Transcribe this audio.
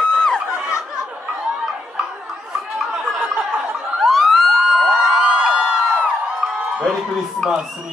メリークリスマス。